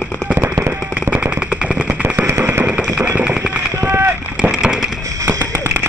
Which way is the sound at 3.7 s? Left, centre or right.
Right.